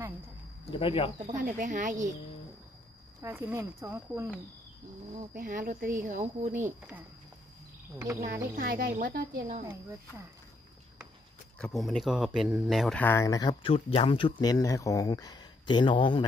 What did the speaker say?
นั่นจ้ะ เดี๋ยวไปเดียว แต่บ่ทันได้ไปหาอีก ว่าสิเน้นสองคู่นี้ โอ้ ไปหาลอตเตอรี่สองคู่นี่ จ้ะ เลขหน้าเลขท้ายได้หมดเนาะเจ๊น้อง ได้เบิดจ้ะ ครับผม อันนี้ก็เป็นแนวทางนะครับ ชุดย้ำชุดเน้นนะฮะของเจ๊น้อง